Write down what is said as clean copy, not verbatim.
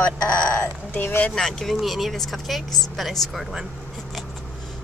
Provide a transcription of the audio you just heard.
David not giving me any of his cupcakes, but I scored one.